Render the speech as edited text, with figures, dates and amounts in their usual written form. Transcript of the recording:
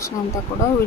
అంతా కూడా.